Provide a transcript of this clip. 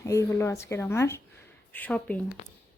এই হলো আজকের আমার শপিং।